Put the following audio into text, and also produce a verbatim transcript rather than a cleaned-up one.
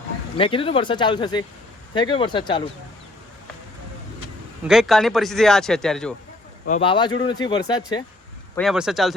મેં કીધું ને વરસાદ ચાલુ થશે, થઈ ગયો વરસાદ ચાલુ. ગઈકાલની પરિસ્થિતિ આ છે અત્યારે. જો, વાવાઝોડું નથી, વરસાદ છે, પણ અહીંયા વરસાદ ચાલુ.